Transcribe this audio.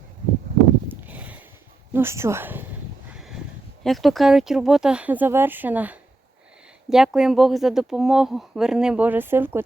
Ну що, як то кажуть, робота завершена. Дякуємо Богу за допомогу. Верни, Боже, силку.